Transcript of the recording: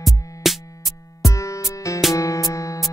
(no speech)